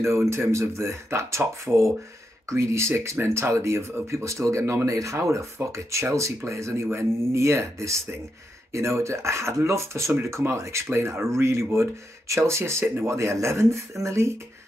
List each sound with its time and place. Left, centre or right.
0.3 s speech: right